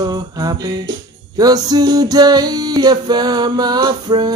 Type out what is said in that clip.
Happy, 'cause today I found my friend.